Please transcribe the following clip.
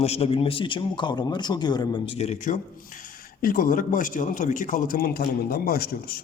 Anlaşılabilmesi için bu kavramları çok iyi öğrenmemiz gerekiyor. İlk olarak başlayalım. Tabii ki kalıtımın tanımından başlıyoruz.